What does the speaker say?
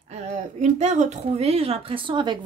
Une paix retrouvée, j'ai l'impression, avec